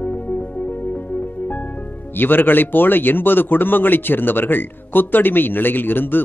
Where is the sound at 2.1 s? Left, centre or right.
Left.